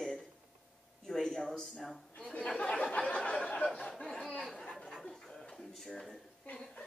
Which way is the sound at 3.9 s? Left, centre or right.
Centre.